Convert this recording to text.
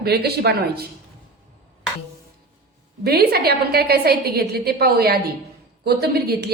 भेळ कशी बनवायची. भेळीसाठी आपण काय काय साहित्य घेतले ते पाहूया. आधी कोथिंबीर घेतली.